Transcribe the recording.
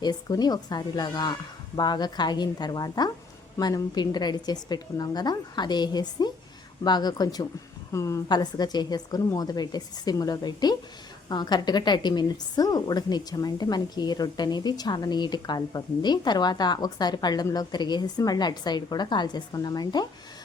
వేసుకుని ఒకసారి ఇలాగా బాగా కాగిన తర్వాత మనం పిండి రెడీ చేసి పెట్టుకున్నాం కదా, అది వేసేసి బాగా కొంచెం పలసగా చేసేసుకుని మూత పెట్టేసి సిమ్లో పెట్టి కరెక్ట్గా 30 మినిట్స్ ఉడకనిచ్చామంటే మనకి రొట్టె అనేది చాలా నీట్గా కాలిపోతుంది. తర్వాత ఒకసారి పళ్ళెంలోకి తిరిగేసేసి మళ్ళీ అటు సైడ్ కూడా కాల్చేసుకున్నామంటే.